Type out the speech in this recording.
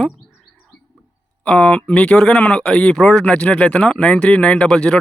మీకు ఎవరికైనా మన ఈ ప్రోడక్ట్ నచ్చినట్లయితే 93900.